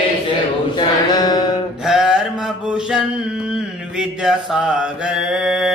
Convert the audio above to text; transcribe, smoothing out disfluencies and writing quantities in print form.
Bhushan. Dharma Bhushan Vidyasagar.